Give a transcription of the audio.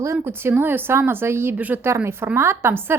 Глинку ціную саме за її біжутерний формат, там.